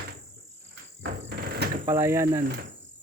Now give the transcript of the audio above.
Kapalayanan.